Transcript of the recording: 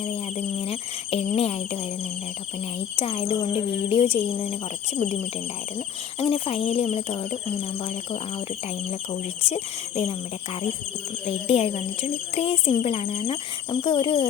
അതിങ്ങനെ എണ്ണയായിട്ട് വരുന്നുണ്ട് കേട്ടോ. അപ്പോൾ നൈറ്റ് ആയതുകൊണ്ട് വീഡിയോ ചെയ്യുന്നതിന് കുറച്ച് ബുദ്ധിമുട്ടുണ്ടായിരുന്നു. അങ്ങനെ ഫൈനലി നമ്മൾ തേർഡ് മൂന്നാം പാലൊക്കെ ആ ഒരു ടൈമിലൊക്കെ ഒഴിച്ച് നമ്മുടെ കറി റെഡിയായി വന്നിട്ടുണ്ട്. ഇത്രയും സിമ്പിളാണ്. കാരണം നമുക്ക് ഒരു